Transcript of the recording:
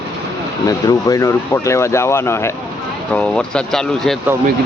ને ધ્રુવભાઈનો રિપોર્ટ લેવા જવાનો છે. તો વરસાદ ચાલુ છે તો મેં કીધું.